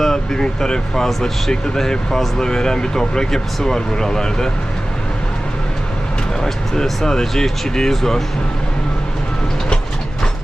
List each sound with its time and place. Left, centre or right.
0.0 s speech: centre
6.8 s speech: centre